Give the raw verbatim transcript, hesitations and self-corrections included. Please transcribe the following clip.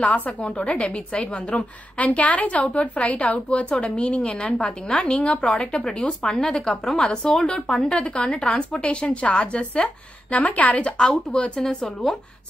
Loss அக்கௌண்ட்டோட debit side வந்துரும். And carriage outward, freight அவுட்வர்ட்ஸோட meaning என்னன்னு பாத்தீங்கன்னா, நீங்க ப்ராடக்ட்டை ப்ரொடியூஸ் பண்ணதுக்கு அப்புறம் அதை சோல்ட் அவுட் பண்றதுக்கான டிரான்ஸ்போர்டேஷன் சார்ஜஸ் நம்ம கேரேஜ் அவுட்வர்ட்ஸ்னு சொல்லுவோம்.